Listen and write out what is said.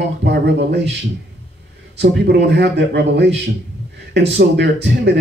Walk by revelation. Some people don't have that revelation. And so they're timid.